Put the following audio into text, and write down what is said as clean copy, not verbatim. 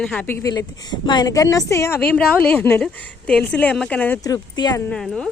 హ్యాపీగా ఫీల్ అయితే మా ఆయన కన్నా వస్తే అవేం రావులే అన్నాడు. తెలుసులే అమ్మ కానీ అది తృప్తి అన్నాను.